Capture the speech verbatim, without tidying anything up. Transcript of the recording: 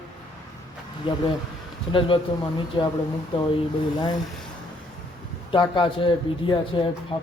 જે આપણે સંડાસ બાથરૂમમાં નીચે આપણે મૂકતા હોય એ બધી લાઈન, ટાંકા છે, પીઢિયા છે.